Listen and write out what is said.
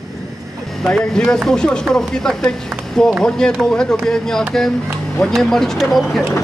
Tak jak dříve zkoušel Škodovky, tak teď po hodně dlouhé době v nějakém hodně maličkém autě.